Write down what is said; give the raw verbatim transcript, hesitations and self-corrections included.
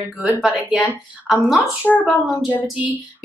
Good, but again, I'm not sure about longevity.